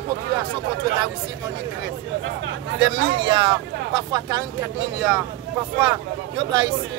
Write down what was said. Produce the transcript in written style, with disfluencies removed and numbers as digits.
Procuration contre la Russie en Ukraine. Des milliards, parfois 44 milliards, parfois yo bay.